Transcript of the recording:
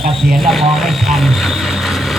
เกษียณแล้วมองไม่ทัน